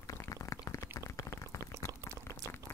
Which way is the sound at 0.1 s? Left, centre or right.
Left.